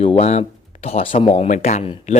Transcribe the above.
อยู่ว่าถอดสมองเหมือนกัน